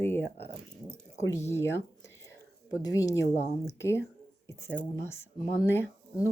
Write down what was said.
Кольє, подвійні ланки. І це у нас мане. Ну,